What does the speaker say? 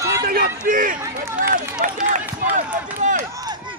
Кто дает бить? Подняли, подняли, Слав, забирай!